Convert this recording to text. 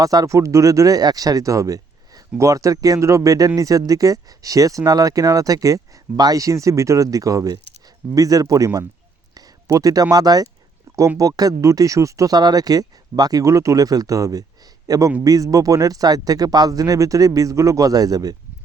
4 foot দূরে দূরে এক সারিতে হবে। গর্তের কেন্দ্র বেডের নিচের দিকে সেচ নালার কিনারা থেকে 22 ইঞ্চি ভিতরের দিকে হবে। বীজের পরিমাণ: প্রতিটা মাদায় কমপক্ষে দুটি সুস্থ চারা রেখে বাকিগুলো তুলে ফেলতে হবে এবং বীজ বপনের 4 থেকে 5 দিনের ভিতরেই বীজগুলো গজায় যাবে।